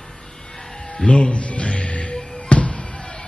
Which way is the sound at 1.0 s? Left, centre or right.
Left.